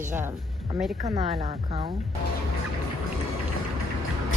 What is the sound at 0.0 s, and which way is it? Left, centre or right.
A woman's voice, centre.